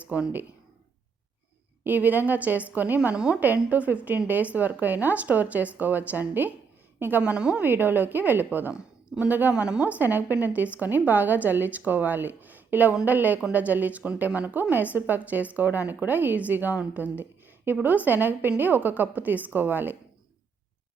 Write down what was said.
చేసుకోండి. ఈ విధంగా చేసుకొని మనము 10 to 15 days వరకు అయినా స్టోర్ చేసుకోవచ్చండి. ఇంకా మనము వీడియోలోకి వెళ్ళిపోదాం. ముందుగా మనము శనగపిండిని తీసుకొని బాగా జల్లించుకోవాలి. ఇలా ఉండలు లేకుండా జల్లించుకుంటే మనకు మైసూర్ పాక్ చేసుకోవడానికి కూడా ఈజీగా ఉంటుంది. ఇప్పుడు శనగపిండి ఒక కప్పు తీసుకోవాలి.